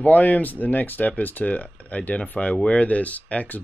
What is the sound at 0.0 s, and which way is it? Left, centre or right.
Speech, left.